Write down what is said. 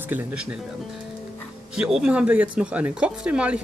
Gelände schnell werden. Hier oben haben wir jetzt noch einen Kopf, den male ich.